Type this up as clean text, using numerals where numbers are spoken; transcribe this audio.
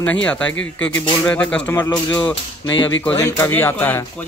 नहीं आता है क्योंकि बोल रहे थे कस्टमर लोग जो नहीं अभी कोजेंट का भी आता है।